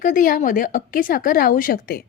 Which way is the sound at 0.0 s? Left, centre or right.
Left.